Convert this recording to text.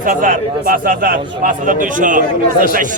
5000, 5000, 5200, 400।